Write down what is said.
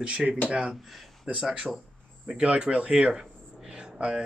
Shaving down this actual guide rail here. I